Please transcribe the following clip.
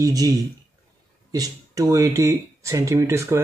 is 280 cm square.